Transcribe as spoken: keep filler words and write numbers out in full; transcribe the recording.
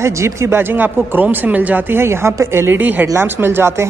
है। जीप की बैजिंग आपको क्रोम से मिल जाती है। यहाँ पे L E D headlamps मिल जाते हैं।